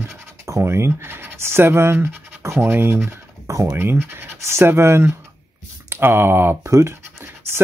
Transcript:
Coin, 7, coin, coin, 7, pud,